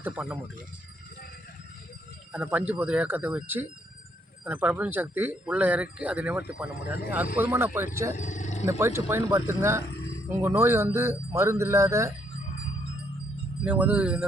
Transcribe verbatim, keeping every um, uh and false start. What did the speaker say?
பண்ண முடியும். அந்த பஞ்சபூத இயக்கத்தை வச்சு அந்த பிரபஞ்ச சக்தி உள்ளே இறக்கி அதை நிவர்த்தி பண்ண முடியும். அந்த அற்புதமான பயிற்சியை இந்த பயிற்சி பயன்படுத்துங்க. உங்கள் நோய் வந்து மருந்து இல்லாத நீங்கள் வந்து இந்த.